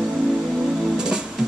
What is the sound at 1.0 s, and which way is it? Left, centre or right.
Music, centre.